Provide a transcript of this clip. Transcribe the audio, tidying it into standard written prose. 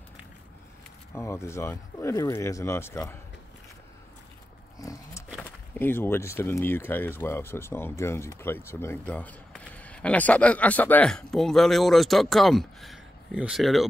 R design. Really, really is a nice car. He's all registered in the UK as well, so it's not on Guernsey plates or anything daft. And that's up there, BourneValleyAutos.com. You'll see a little